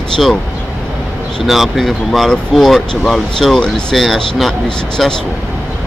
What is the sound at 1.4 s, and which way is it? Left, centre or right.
Speech, centre.